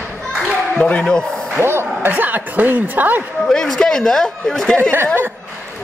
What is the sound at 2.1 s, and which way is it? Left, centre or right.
Speech, right.